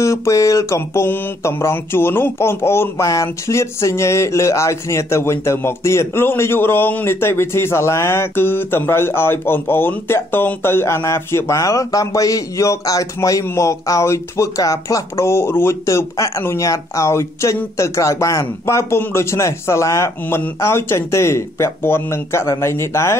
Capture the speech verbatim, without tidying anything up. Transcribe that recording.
ពេលកំពុងតម្រង់ជួរនោះ បងប្អូនបានឆ្លៀតសញ្ញេលើអាវគ្នាទៅវិញទៅមកទៀត។ លោកនាយករងនីតិវិធីសាលាគឺតម្រូវឲ្យបងប្អូនតាក់ទងទៅអាណាព្យាបាល ដើម្បីយកអាវថ្មីមកឲ្យធ្វើការផ្លាស់ប្ដូរ រួចទើបអនុញ្ញាតឲ្យចេញទៅក្រៅបាន បើពុំដូច្នេះសាលាមិនឲ្យចេញទេ។ ពាក់ព័ន្ធនឹងករណីនេះដែរ។